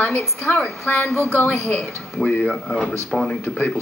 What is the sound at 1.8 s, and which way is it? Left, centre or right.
Speech, centre.